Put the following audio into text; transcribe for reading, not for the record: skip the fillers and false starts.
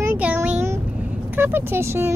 We're going competition.